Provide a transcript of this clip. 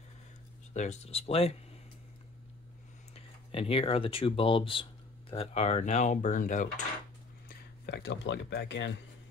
So there's the display. And here are the two bulbs that are now burned out. In fact, I'll plug it back in.